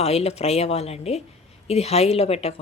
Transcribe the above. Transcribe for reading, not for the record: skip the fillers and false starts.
ఆయిల్లో ఫ్రై అవ్వాలండి. ఇది హైలో పెట్టకుండా.